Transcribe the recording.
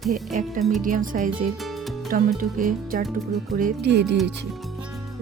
একটা মিডিয়াম সাইজের টমেটোকে 4 টুকরো করে দিয়ে দিয়েছি।